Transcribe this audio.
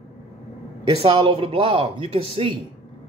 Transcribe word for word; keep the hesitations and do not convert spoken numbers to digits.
It's all over the blog. You can see.